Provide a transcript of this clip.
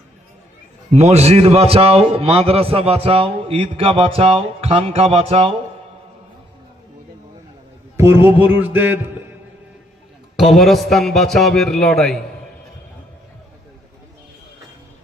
মসজিদ বাঁচাও, মাদ্রাসা বাঁচাও, ঈদগাহ বাঁচাও, খানকা বাঁচাও, পূর্বপুরুষদের কবরস্থান বাঁচাবের লড়াই।